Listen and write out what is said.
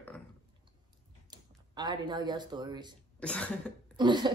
I already know your stories.